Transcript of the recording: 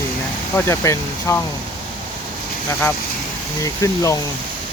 นี่นะก็จะเป็นช่อง นะครับ มีขึ้นลง